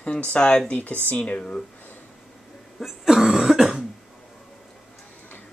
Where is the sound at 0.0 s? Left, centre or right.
Left.